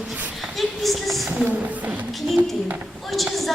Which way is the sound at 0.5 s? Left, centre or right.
Centre.